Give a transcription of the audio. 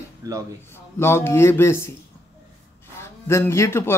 Log a. Log a base e. Then e to power.